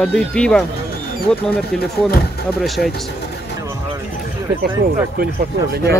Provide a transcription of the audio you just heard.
Воды, пива. Вот номер телефона, обращайтесь. Кто пошел уже, кто не пошел, линяет.